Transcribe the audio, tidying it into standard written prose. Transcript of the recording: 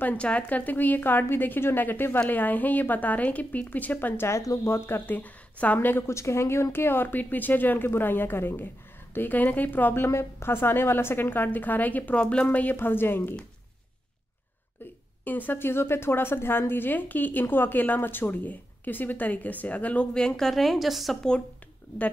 पंचायत करते हैं, ये कार्ड भी देखिए जो नेगेटिव वाले आए हैं, ये बता रहे हैं कि पीठ पीछे पंचायत लोग बहुत करते हैं, सामने के कुछ कहेंगे उनके और पीठ पीछे जो है उनकी बुराइयां करेंगे। तो ये कहीं ना कहीं प्रॉब्लम में फंसाने वाला सेकंड कार्ड दिखा रहा है कि प्रॉब्लम में ये फंस जाएंगी। तो इन सब चीज़ों पे थोड़ा सा ध्यान दीजिए कि इनको अकेला मत छोड़िए किसी भी तरीके से। अगर लोग व्यंग कर रहे हैं, just support that.